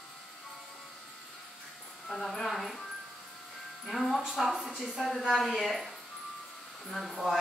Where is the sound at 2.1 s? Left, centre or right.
Centre.